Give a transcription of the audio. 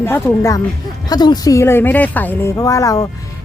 ผ้าถุงดำผ้าถุงสีเลยไม่ได้ใส่เลย เพราะว่าเรา